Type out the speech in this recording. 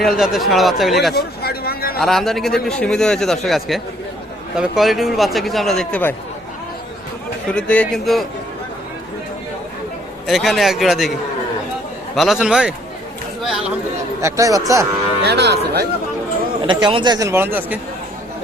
জাতের ষাঁড় বাচ্চাগুলির কাছে। আর আমদানি কিন্তু একটু সীমিত হয়েছে দর্শক আজকে, তবে কোয়ালিটিফুল বাচ্চা কিছু আমরা দেখতে পাই। শুরুর দিকে কিন্তু এখানে এক জোড়া দেখি। ভালো আছেন ভাই? একটাই বাচ্চা? এটা আছে ভাই। এটা কেমন চাইছেন বলেন তো আজকে?